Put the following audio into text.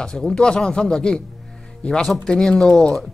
Según tú vas avanzando aquí y vas obteniendo